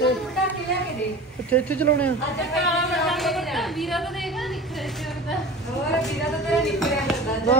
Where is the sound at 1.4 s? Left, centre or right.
Centre.